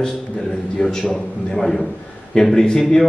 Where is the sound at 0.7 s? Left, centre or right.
Centre.